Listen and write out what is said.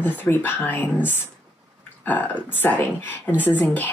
The Three Pines setting. And this is in